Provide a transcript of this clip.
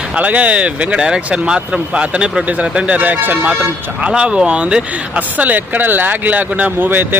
అలాగే వెంకట డైరెక్షన్ మాత్రం అతనే ప్రొడ్యూసర్, అతని డైరెక్షన్ మాత్రం చాలా బాగుంది. అస్సలు ఎక్కడ ల్యాగ్ లేకుండా మూవీ అయితే.